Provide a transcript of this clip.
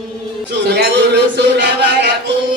సురగురు సురవర.